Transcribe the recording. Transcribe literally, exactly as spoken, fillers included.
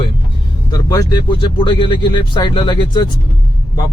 तर बस डेपोच्या पुढे गेले की लेफ्ट साईडला लगेचच. बाबा.